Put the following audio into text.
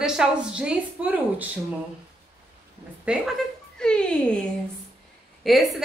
Deixar os jeans por último. Mas tem macacão jeans. Esse